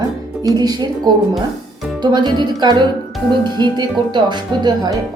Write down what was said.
ইলিশের কোরমা। তোমাদের যদি কারোর পুরো ঘিতে করতে অসুবিধা হয়,